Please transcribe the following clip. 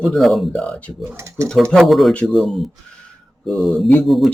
뻗어나갑니다. 지금 그 돌파구를 지금 그 미국의.